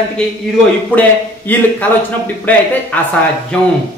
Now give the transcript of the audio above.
ఇదిగో ఇప్పుడే వీళ్ళు కల వచ్చినప్పుడు ఇప్పుడే అయితే అసాధ్యం.